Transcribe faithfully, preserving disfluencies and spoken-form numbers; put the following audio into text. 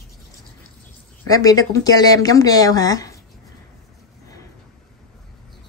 Rabbit nó cũng chơi lem giống reo hả?